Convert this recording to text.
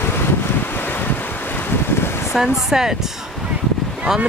Sunset on the